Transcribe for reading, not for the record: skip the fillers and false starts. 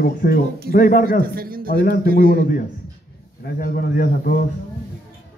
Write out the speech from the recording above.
Boxeo. Rey Vargas, adelante, muy buenos días. Gracias, buenos días a todos.